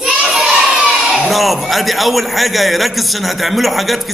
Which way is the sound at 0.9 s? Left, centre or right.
Centre.